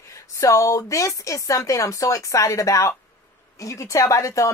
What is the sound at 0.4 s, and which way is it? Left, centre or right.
A woman's voice, left.